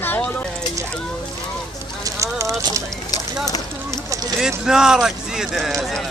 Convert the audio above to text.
زيد نارك زيدها يا زلمة.